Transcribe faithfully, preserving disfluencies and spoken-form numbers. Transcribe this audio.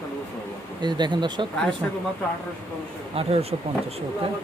এই যে দেখেন দর্শক, প্রাইস থাকবে মাত্র আঠারোশো পঞ্চাশ টাকা। আঠারোশো পঞ্চাশ, ওকে।